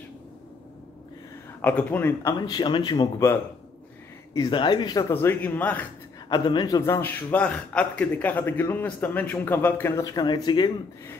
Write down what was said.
על כל פנים, א מענטש איז מוגבל. איז דער אייבערשטער האט אזוי געמאכט אז דער מענטש זאל זיין שוואך עד כדי כך אז דער געלונגענסטער מענטש אן קיין ווייב קען ער זיך נישט קיין עצה געבן.